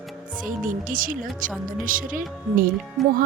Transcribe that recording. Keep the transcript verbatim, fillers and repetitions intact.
সেই দিনটি ছিল চন্দনেশ্বরের নীল মহা।